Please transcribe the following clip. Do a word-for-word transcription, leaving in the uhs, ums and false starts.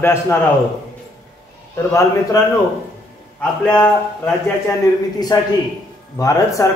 अभ्यासणार आहोत. तर बालमित्रांनो, आपल्या राज्याच्या निर्मितीसाठी भारत सरकार.